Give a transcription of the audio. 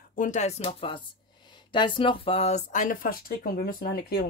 Und da ist noch was. Da ist noch was. Eine Verstrickung. Wir müssen eine Klärung.